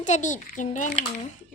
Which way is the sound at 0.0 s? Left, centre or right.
Left.